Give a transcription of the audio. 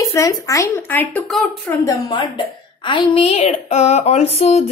Friends, I took out from the mud. I made also.